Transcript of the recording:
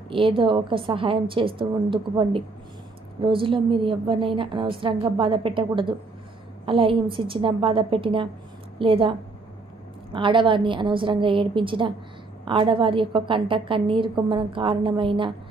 ఏదో ఒక సహాయం చేస్తూ ముందుకు పోండి. రోజులో మీరు ఎవరినైనా అనవసరంగా బాధ పెట్టకూడదు. అలా హింసించినా, బాధ పెట్టినా, లేదా ఆడవారిని అనవసరంగా ఏడిపించినా, ఆడవారి యొక్క కంట కన్నీరుకు మనం కారణమైన.